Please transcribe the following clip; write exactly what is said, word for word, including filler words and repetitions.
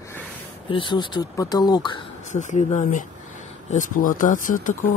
Присутствует потолок со следами эксплуатации такого.